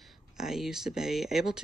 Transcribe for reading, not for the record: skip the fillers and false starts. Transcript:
I used to be able to.